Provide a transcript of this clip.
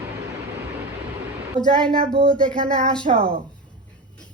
যায় না ভূত, এখানে আসো।